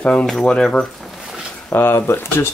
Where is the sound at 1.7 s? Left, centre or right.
Left.